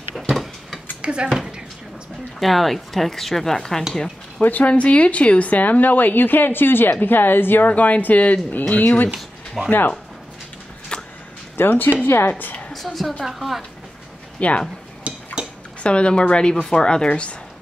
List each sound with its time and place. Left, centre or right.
0.1 s a sound: centre
1.0 s speech: right
2.4 s speech: centre
4.4 s a woman's voice: left
4.6 s a woman's voice: left
7.6 s a woman's voice: left
10.9 s a sound: left
11.5 s speech: left
12.3 s a woman's voice: left
12.7 s a woman's voice: centre
14.4 s speech: left
15.1 s a sound: right
15.8 s a woman's voice: left